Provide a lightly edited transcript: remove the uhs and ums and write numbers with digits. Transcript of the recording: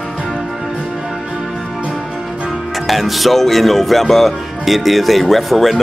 And so in November, it is a referendum.